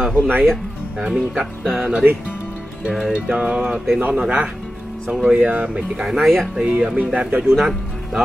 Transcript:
Hôm nay á mình cắt nó đi cho cây non nó ra, xong rồi mấy cái này á thì mình đem cho giun ăn. Đó.